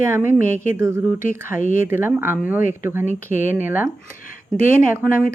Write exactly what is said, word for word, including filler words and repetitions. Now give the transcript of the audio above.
আমি মেয়েকে দুধ রুটি খাইয়ে দিলাম, আমিও একটুখানি খেয়ে নিলাম। দেন এখন আমি।